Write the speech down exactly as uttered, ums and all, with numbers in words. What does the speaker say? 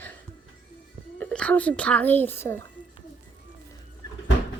삼십사 개 있어요.